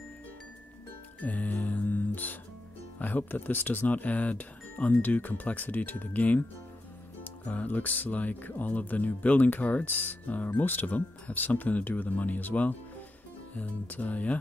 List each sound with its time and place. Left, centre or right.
1.2 s music: left
3.0 s speech: left